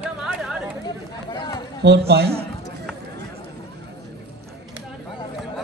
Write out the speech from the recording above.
4 point.